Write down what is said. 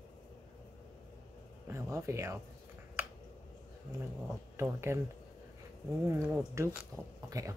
I love you. My little dorkin. Little duke. Oh, okay.